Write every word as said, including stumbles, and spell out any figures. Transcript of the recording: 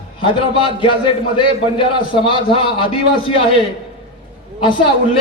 हैदराबाद गॅझेटमध्ये बंजारा समाज हा आदिवासी आहे असा उल्लेख.